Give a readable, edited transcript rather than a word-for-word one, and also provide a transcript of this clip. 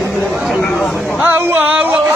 ها هو.